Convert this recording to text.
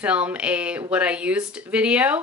Film a what I used video.